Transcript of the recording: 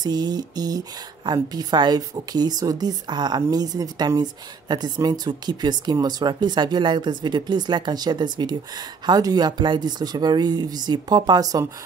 C, E, and B5. Okay, so these are amazing vitamins that is meant to keep your skin moisturized. Please, if you like this video, please like and share this video. How do you apply this lotion? Very easy. Pop out some